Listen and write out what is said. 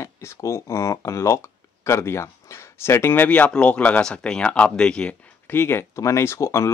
इसको अनलॉक कर दिया। सेटिंग में भी आप लॉक लगा सकते हैं, यहाँ आप देखिए, ठीक है। तो मैंने इसको अनलॉक।